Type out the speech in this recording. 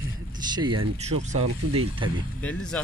Şey yani çok sağlıklı değil tabi. Belli zaten.